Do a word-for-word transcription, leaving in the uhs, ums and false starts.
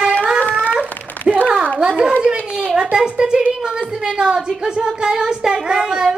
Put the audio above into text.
います。ではまずはじめに私たちりんご娘の自己紹介をしたいと思います。